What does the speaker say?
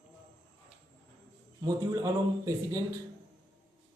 Motiul Alam president.